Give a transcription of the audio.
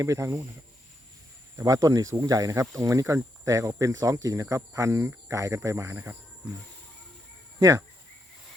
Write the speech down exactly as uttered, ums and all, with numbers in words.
ไปทางนู้นนะครับ แต่ว่าต้นนี่สูงใหญ่นะครับ ตรงนี้ก็แตกออกเป็นสองกิ่งนะครับ พันกายกันไปมานะครับอืม เนี่ย